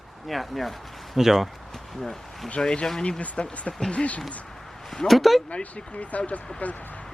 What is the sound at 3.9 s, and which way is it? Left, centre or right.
Speech, left.